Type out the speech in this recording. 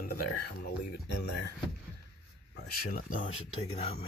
Into there. I'm gonna leave it in there. Probably shouldn't though. I should take it out.